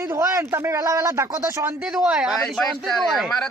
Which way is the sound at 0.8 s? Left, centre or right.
Right.